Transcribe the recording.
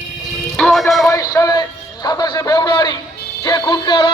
2022 সালে 27শে ফেব্রুয়ারি যে গুন্ডারা।